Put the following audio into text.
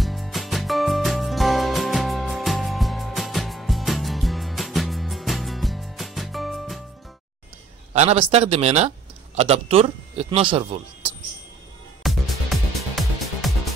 أنا بستخدم هنا adapter 12 فولت.